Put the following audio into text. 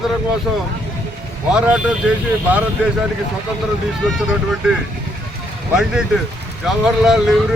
కోసం పోరాటం చేసి భారతదేశానికి స్వతంత్రం తీసుకొచ్చినటువంటి పండిట్ జవహర్లాల్ నెహ్రూ.